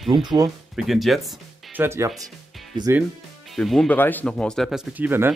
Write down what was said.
Roomtour beginnt jetzt. Chat, ihr habt gesehen, den Wohnbereich, nochmal aus der Perspektive, ne?